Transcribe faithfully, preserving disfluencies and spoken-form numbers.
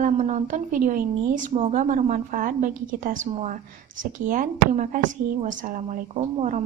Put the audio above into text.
Telah menonton video ini, semoga bermanfaat bagi kita semua. Sekian, terima kasih. Wassalamualaikum warahmatullahi.